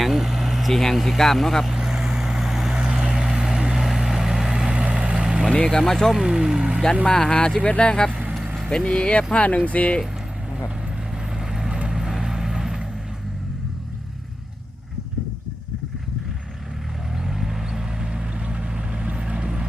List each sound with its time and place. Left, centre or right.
0.0 s vehicle: centre
0.7 s speech: centre
1.7 s vehicle: centre
2.7 s vehicle: centre
4.9 s vehicle: right
5.1 s vehicle: right
5.8 s speech: centre
6.1 s a sound: centre
7.0 s speech: left
7.6 s speech: left
11.3 s vehicle: centre
17.2 s vehicle: centre